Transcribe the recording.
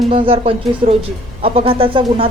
2025 रोजी अपघाताचा गुन्हा.